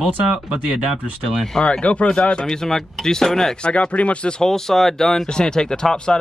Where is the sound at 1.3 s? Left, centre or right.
Centre.